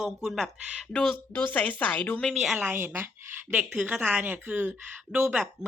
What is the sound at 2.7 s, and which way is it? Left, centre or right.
Speech, right.